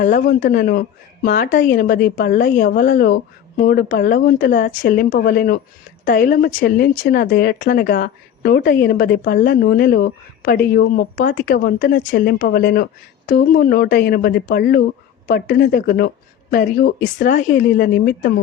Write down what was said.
పళ్ళ వంతునను, మాట 80 పళ్ళ యవలలో 3 పళ్ళ వంతుల చెల్లింపవలెను. తైలము చెల్లించినదెట్లనగా 180 పళ్ళ నూనెలో పడియు ముప్పాతిక వంతున చెల్లింపవలెను. తూము 180 పళ్ళు పట్టునదగును. మరియు ఇశ్రాయేలీయుల నిమిత్తము.